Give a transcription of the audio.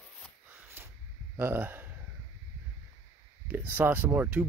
Saw some more 2